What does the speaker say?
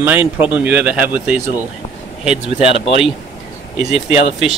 The main problem you ever have with these little heads without a body is if the other fish